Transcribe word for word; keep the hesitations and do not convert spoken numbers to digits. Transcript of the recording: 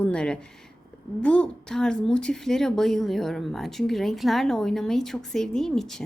Bunları. Bu tarz motiflere bayılıyorum ben. Çünkü renklerle oynamayı çok sevdiğim için.